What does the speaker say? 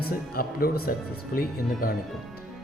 Upload successfully എന്ന് കാണിക്കും.